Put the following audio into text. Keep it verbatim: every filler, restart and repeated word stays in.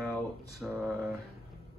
Out uh,